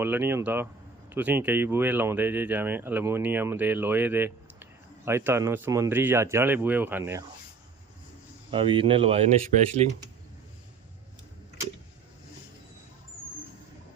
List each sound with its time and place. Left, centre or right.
0.0 s speech: centre
8.4 s speech: centre